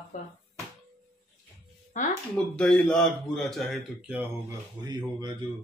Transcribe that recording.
आपका। हाँ? मुद्दई लाख बुरा चाहे तो क्या होगा, वही होगा जो।